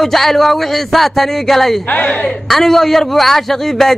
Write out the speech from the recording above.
Jacayl waa wixii saatan ii galay, anigoo yar buu caashaqii.